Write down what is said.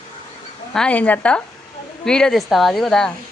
ఏం చేస్తావు? వీడియో తీస్తావా? అది కూడా.